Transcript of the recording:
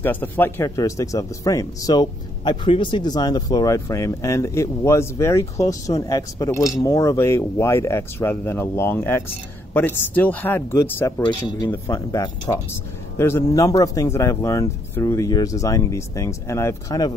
Discuss the flight characteristics of this frame. So I previously designed the FlowRider frame, and it was very close to an X, but it was more of a wide X rather than a long X, but it still had good separation between the front and back props. There's a number of things that I have learned through the years designing these things, and I've kind of